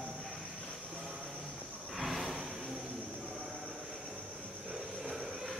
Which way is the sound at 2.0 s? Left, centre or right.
Centre.